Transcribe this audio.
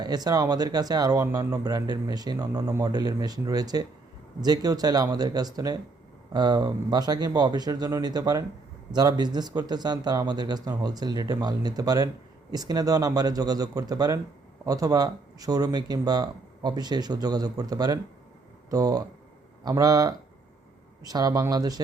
এছাড়াও আমাদের কাছে আরও অন্যান্য ব্র্যান্ডের মেশিন, অন্যান্য মডেলের মেশিন রয়েছে। যে কেউ চাইলে আমাদের কাছ থেকে বাসা কিংবা অফিসের জন্য নিতে পারেন। যারা বিজনেস করতে চান তারা আমাদের কাছ থেকে হোলসেল রেটে মাল নিতে পারেন। স্ক্রিনে দেওয়া নাম্বারে যোগাযোগ করতে পারেন অথবা শোরুমে কিংবা অফিসে এসেও যোগাযোগ করতে পারেন। তো আমরা সারা বাংলাদেশে।